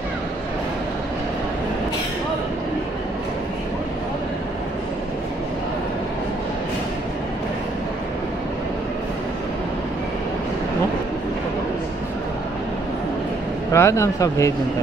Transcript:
रात हम सब भेज दें।